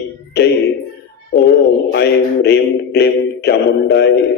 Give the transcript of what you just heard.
जय। ओम ऐं ह्रीं क्लीं चामुंडाय।